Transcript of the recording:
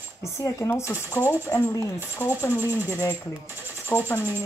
You see, I can also scope and lean, scope and lean directly, scope and lean.